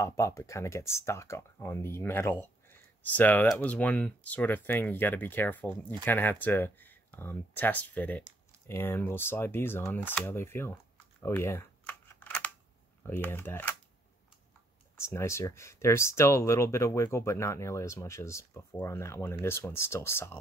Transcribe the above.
Pop up. It kind of gets stuck on the metal. So that was one sort of thing you got to be careful. You kind of have to test fit it. And we'll slide these on and see how they feel. Oh yeah. Oh yeah, it's nicer. There's still a little bit of wiggle, but not nearly as much as before on that one. And this one's still solid.